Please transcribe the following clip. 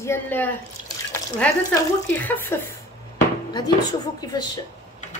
ديال، وهذا حتى هو كيخفف. غادي نشوفوا كيفاش.